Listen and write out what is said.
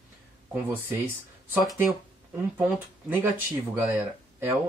Com vocês. Só que tem um ponto negativo, galera. É o